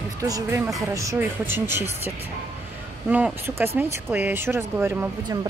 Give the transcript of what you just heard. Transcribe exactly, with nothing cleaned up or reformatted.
И в то же время хорошо их очень чистит. Но всю косметику, я еще раз говорю, мы будем брать.